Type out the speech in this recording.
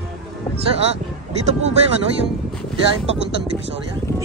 Sir, dito po ba yung ano, yung biyahe papuntang Divisoria?